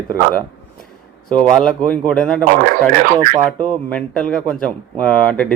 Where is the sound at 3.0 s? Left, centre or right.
Right.